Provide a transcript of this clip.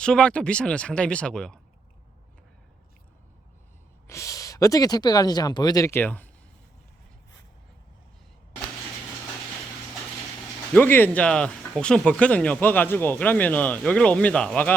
수박도 비싼 건 상당히 비싸고요. 어떻게 택배 가는지 한번 보여드릴게요. 여기 이제 복숭 벗거든요. 벗어가지고 그러면은 여기로 옵니다. 와가.